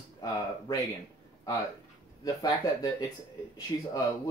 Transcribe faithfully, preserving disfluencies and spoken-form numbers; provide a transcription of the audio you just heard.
Uh, Reagan. Uh, the fact that, that it's she's a.